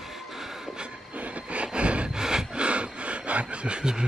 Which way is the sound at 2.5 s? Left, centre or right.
Right.